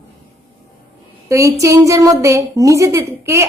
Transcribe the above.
তো এই চেঞ্জের মধ্যে নিজেদেরকে।